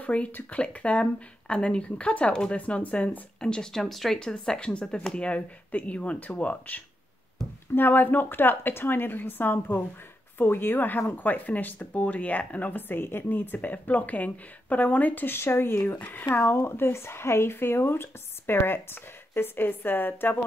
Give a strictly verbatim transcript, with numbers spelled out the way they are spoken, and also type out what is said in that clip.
Free to click them, and then you can cut out all this nonsense and just jump straight to the sections of the video that you want to watch. Now I've knocked up a tiny little sample for you. I haven't quite finished the border yet, and obviously it needs a bit of blocking, but I wanted to show you how this Hayfield Spirit, this is the double